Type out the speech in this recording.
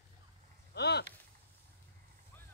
ها.